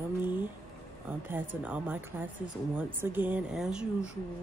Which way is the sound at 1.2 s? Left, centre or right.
Centre.